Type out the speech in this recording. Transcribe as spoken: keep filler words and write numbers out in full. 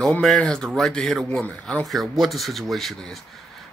No man has the right to hit a woman. I don't care what the situation is.